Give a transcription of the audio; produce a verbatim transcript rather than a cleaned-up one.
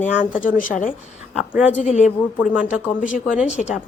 আন্দাজ অনুসারে। আপনারা যদি লেবুর পরিমাণটা কম বেশি করে নেন সেটা।